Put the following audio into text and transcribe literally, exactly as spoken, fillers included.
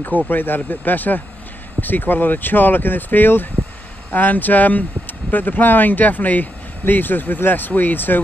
Incorporate that a bit better. You see quite a lot of charlock in this field, and um, but the ploughing definitely leaves us with less weeds, so.